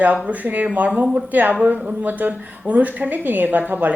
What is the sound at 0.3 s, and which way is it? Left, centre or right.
A woman's voice, right.